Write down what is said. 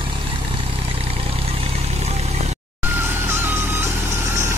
(no speech)